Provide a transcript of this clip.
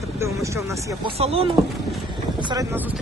Подивимося, що в нас є по салону. Середня.